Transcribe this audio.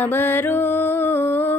Mabruk.